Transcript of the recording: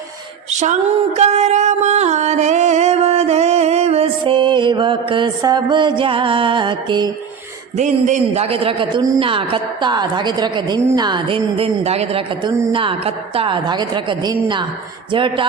શંકર મહાદેવ દેવ સેવક સબ જાકે. દિન દિન ધાગે ત્રક તુન્ના કત્તા ધાગે ત્રક ધિન્ના, દિન દિન ધાગે ત્રક તુન્ના કત્તા ધાગે ત્રક ધિન્ના. જટા.